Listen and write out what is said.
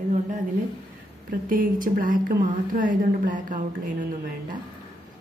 ആയതുകൊണ്ട് അതിൽ പ്രത്യേകിച്ച് ബ്ലാക്ക് മാത്രമായതുകൊണ്ട് ബ്ലാക്ക് ഔട്ട്ലൈനൊന്നും വേണ്ട.